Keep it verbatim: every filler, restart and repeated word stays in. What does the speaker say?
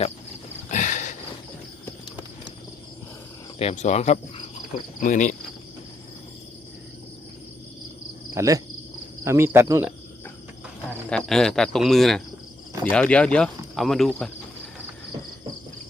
แต้มสองครับ มือนี้ ตัดเลย เอามีดตัดนู่นอ่ะ ตัดเออตัดตรงมือน่ะ เดี๋ยวเดี๋ยวเดี๋ยวเอามาดูก่อน